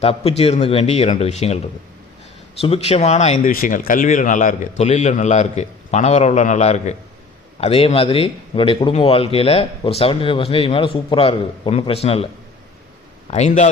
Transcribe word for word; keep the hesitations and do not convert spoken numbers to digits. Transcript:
தப்பிச்சு இருந்துக்க வேண்டிய இரண்டு விஷயங்கள் இருக்குது. சுபிக்ஷமான ஐந்து விஷயங்கள். கல்வியில் நல்லா இருக்குது, தொழிலில் நல்லா இருக்குது, பணவரவில் நல்லா இருக்குது. அதே மாதிரி உங்களுடைய குடும்ப வாழ்க்கையில் ஒரு seventy five percentage மேலே சூப்பராக இருக்குது, ஒன்றும் பிரச்சனை இல்லை. ஐந்தாவது.